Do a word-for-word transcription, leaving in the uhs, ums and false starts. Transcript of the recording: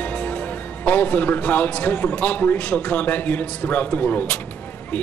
All Thunderbird pilots come from operational combat units throughout the world. The